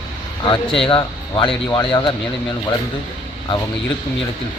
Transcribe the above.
அச்சயகா வாழையடி வாழையாக மேலும் மேலும் வளர்ந்து அவங்க இருக்கும் இடத்தில்.